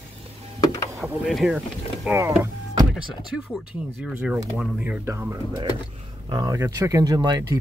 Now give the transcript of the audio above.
Hop in here. Oh. Like I said, 214.001 on the odometer there. I got check engine light,